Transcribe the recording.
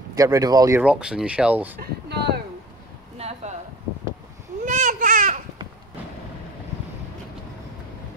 Get rid of all your rocks and your shells. No, never. Never.